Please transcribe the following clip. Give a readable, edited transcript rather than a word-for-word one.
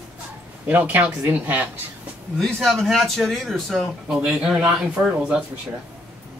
They don't count because they didn't hatch. These haven't hatched yet either, so. Well, they are not infertiles, that's for sure.